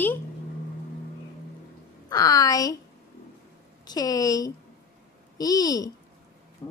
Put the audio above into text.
I K E.